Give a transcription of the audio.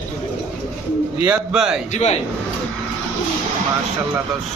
রিয়াদ ভাই। জি ভাই। মাশাআল্লাহ।